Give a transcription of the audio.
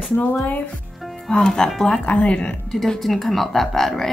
Personal life. Wow, that black eyeliner didn't come out that bad, right?